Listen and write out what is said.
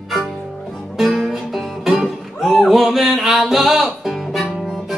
The woman I love.